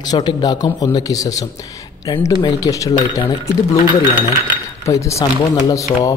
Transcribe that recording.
Exotic ഡാക്കും ഒന്ന് കിസസും, രണ്ടും എനിക്ക് ഇഷ്ടമുള്ള ഐറ്റാണ്. ഇത് ബ്ലൂബെറിയാണ്. അപ്പോൾ ഇത് സംഭവം നല്ല സോഫ്റ്റ്.